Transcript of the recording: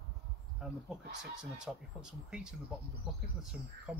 And the bucket sits in the top. You put some peat in the bottom of the bucket with some